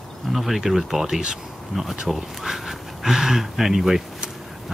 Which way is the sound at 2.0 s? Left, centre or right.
Centre.